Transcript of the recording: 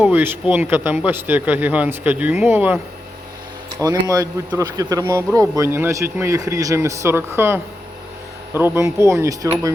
Шпонка там, бачите, яка гігантська дюймова. А вони мають бути трошки термооброблені, значить, ми їх ріжемо із 40Х, робимо повністю, робимо.